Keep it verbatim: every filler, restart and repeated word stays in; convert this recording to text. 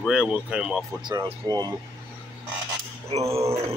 Red ones came off a transformer. Uh,